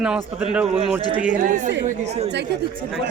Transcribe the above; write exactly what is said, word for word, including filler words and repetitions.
নামাজ পড়তেন ওই মসজিদে গিয়ে? যাইতে দিচ্ছে না।